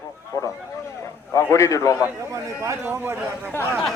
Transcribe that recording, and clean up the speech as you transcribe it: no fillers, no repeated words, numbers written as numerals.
போட்டோம். வாங்க, கொடி விட்டுருவோம்மா.